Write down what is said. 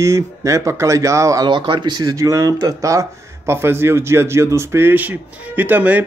Né, para clarear, o aquário precisa de lâmpada, tá? Para fazer o dia a dia dos peixes e também.